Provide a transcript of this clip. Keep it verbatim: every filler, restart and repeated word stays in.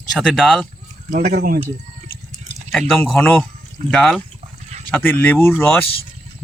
সাথে ডাল। ডালটা কিরকম হয়েছে? একদম ঘন ডাল, সাথে লেবুর রস।